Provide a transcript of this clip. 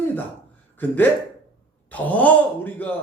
근데 더 우리가